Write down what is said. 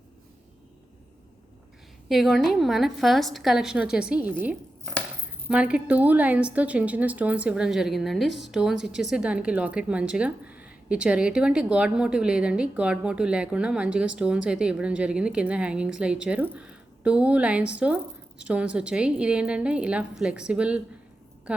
ఇదిగోండి, మన first collection వచ్చేసి ఇది. మనకి 2 లైన్స్తో చిన్న చిన్న స్టోన్స్ ఇవ్వడం జరిగిందండి. స్టోన్స్ ఇచ్చేసి దానికి లాకెట్ మంచిగా ఇచ్చారు. ఎటువంటి గాడ్ మోటివ్ లేదండి. గాడ్ మోటివ్ లేకుండా మంచిగా స్టోన్స్ అయితే ఇవ్వడం జరిగింది. కింద హ్యాంగింగ్స్లో ఇచ్చారు. 2 లైన్స్తో స్టోన్స్ వచ్చాయి. ఇదేంటంటే ఇలా ఫ్లెక్సిబుల్.